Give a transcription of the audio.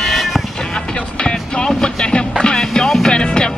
I still stand tall, what the hell, clan, y'all better step.